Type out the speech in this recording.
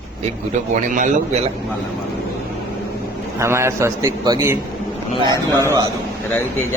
એક ગુટો પોણી માર લઉં પેલા. અમારા સ્વસ્તિક પગી રવિ તેજા.